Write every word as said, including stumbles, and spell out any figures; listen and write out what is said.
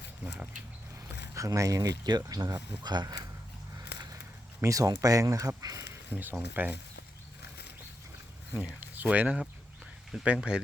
นะครับ ข้างในยังอีกเยอะนะครับ ลูกค้า มีสองแปลงนะครับ มีสองแปลง เนี่ยสวยนะครับ เป็นแปลงไผ่